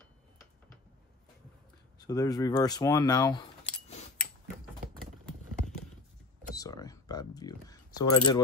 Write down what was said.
So there's reverse one now. Sorry, bad view. So what I did was